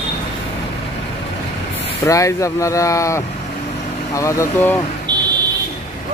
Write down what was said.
Price আপনারা আপাতত।